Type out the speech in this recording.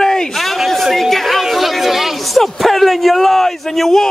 East! Amnesty, get out of the Middle East! Stop peddling your lies and your war.